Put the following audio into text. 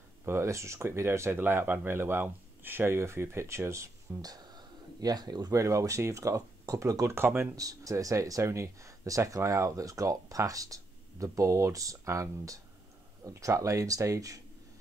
But this was a quick video to say the layout ran really well, show you a few pictures, and yeah, it was really well received. Got a couple of good comments. So they say it's only the second layout that's got past the boards and track laying stage.